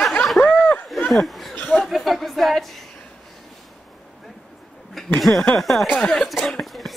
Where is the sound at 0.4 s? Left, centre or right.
Left.